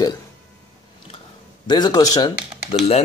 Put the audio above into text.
There is a question. The length